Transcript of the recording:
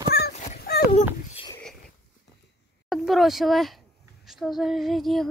Отбросила. Что за же дело?